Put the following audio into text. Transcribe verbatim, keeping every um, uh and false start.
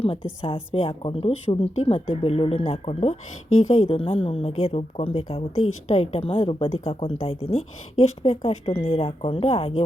ಮತ್ತು ಸಾಸಿವೆ ಹಾಕ್ಕೊಂಡು, ಶುಂಠಿ ಮತ್ತು ಬೆಳ್ಳುಳ್ಳಿನ ಹಾಕ್ಕೊಂಡು ಈಗ ಇದನ್ನು ನುಣ್ಣಗೆ ರುಬ್ಕೊಬೇಕಾಗುತ್ತೆ. ಇಷ್ಟು ಐಟಮ ರುಬ್ಬೋದಕ್ಕೆ ಹಾಕ್ಕೊತಾ ಇದ್ದೀನಿ. ಎಷ್ಟು ಬೇಕೋ ಅಷ್ಟು ನೀರು ಹಾಕ್ಕೊಂಡು ಹಾಗೆ.